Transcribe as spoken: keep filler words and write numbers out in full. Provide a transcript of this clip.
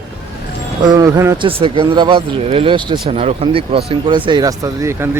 ওখানে হচ্ছে Secunderabad railway station, আর ওখান দিয়ে ক্রসিং করেছে এই রাস্তা দিয়ে এখান দিয়ে।